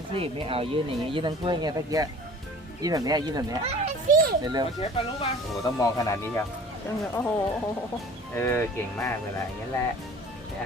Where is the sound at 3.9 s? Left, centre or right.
Right.